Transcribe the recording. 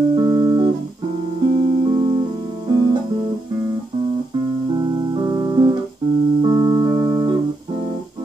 (no speech)